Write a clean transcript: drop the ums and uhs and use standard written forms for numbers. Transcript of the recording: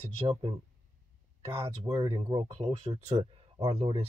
To jump in God's word and grow closer to our Lord and